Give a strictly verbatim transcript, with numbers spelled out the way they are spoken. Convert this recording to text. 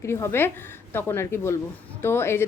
হবে তখন আর কি বলবো। তো এই যে।